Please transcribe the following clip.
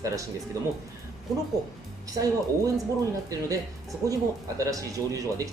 たらしいんですけども、この子記載はオーエンズボロになっているので、そこにも新しい蒸留所ができ